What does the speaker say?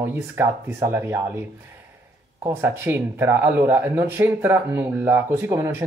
Gli scatti salariali. Cosa c'entra? Allora, non c'entra nulla, così come non c'entra